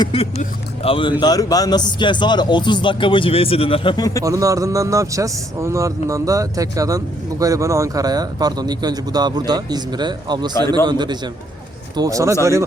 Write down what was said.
Abi Naru ben nasıl gelse var ya 30 dakika boyunca VS döner. Onun ardından ne yapacağız? Onun ardından da tekrardan bu garibanı Ankara'ya, pardon ilk önce bu daha burada Ne? İzmir'e ablasının yanına Gariban mı? göndereceğim. Doğu sana Oğlum sen gariban.